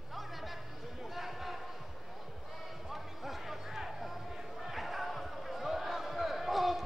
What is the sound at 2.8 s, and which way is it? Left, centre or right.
Music, centre.